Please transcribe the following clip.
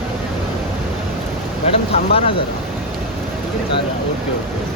Madam, थांबा ना जरा. चालेल, ओके.